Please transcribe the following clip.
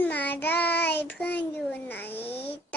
มาได้เพื่อนอยู่ไหน